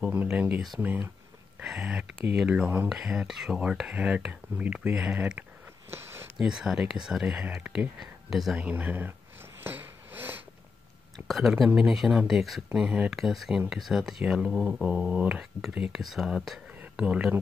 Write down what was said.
मिलेंगे इसमें। हैट के ये long hat, short hat, midway hat, ये सारे के सारे हैट के डिज़ाइन हैं। कलर कम्बिनेशन आप देख सकते हैं हैट का, स्किन के साथ येलो और ग्रे के साथ गोल्डन।